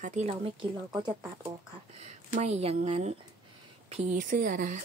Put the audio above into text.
ที่เราไม่กินเราก็จะตัดออกค่ะ ไม่อย่างนั้น ผีเสื้อนะ